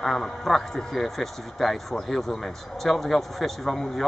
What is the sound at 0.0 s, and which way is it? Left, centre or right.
Speech, centre.